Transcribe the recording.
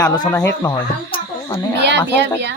আলোচনা শেষ নহয় মানে। বিয়া, বিয়া, বিয়া।